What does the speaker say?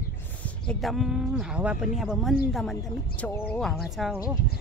एकदम हावा पनि अब मन्द मन्द मिठो हावा छ हो।